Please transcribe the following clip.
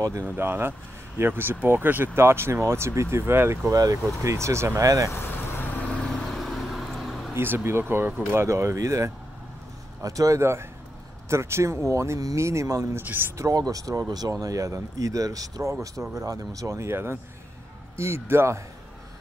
Godinu dana. I ako se pokaže tačnim, ovo će biti veliko, veliko otkriće za mene i za bilo koga ko gleda ove videe. A to je da trčim u onim minimalnim, znači strogo, strogo zona 1 i da strogo, strogo radim u zoni 1 i da